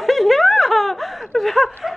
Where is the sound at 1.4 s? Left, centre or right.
Centre.